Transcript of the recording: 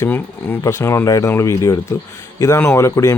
പ്രശ്നങ്ങളുണ്ടായിട്ട് നമ്മൾ വീഡിയോ എടുത്തു. ഇതാണ് ഓലക്കൊടി.